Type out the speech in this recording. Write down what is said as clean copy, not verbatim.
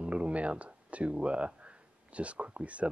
Little mount to just quickly set.